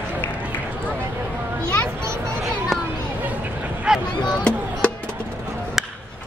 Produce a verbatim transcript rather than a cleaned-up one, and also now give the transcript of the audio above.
Yes, they sitting on it.